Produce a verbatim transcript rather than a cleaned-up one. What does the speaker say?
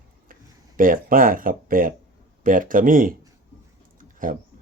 แปดมาครับแปดแปดก็มี ครับ